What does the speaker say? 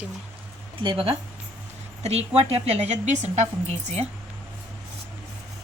घेतलंय बघा. तर एक वाटी आपल्याला ह्याच्यात बेसन टाकून घ्यायचं आहे.